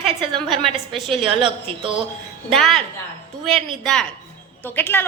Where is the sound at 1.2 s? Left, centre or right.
Right.